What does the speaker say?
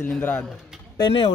Cilindrada. Pneu.